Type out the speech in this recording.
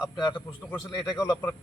আপনি একটা প্রশ্ন করেছেন, এটা হলো আপনার।